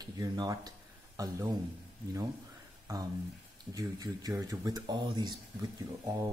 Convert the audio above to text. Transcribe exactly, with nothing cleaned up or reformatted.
You're not alone, you know. Um, you, you, you're, you're with all these, with you know, all.